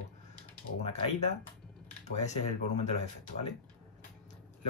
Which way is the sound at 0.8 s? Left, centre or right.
Left.